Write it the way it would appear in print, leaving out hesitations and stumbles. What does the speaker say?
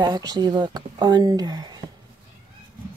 Actually look under.